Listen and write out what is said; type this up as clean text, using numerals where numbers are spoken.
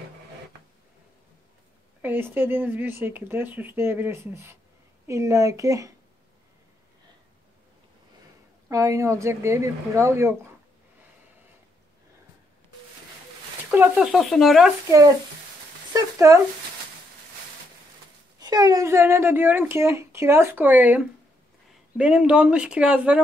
Böyle istediğiniz bir şekilde süsleyebilirsiniz. İlla ki aynı olacak diye bir kural yok. Çikolata sosunu rastgele sıktım. Şöyle üzerine de diyorum ki kiraz koyayım. Benim donmuş kirazlarım.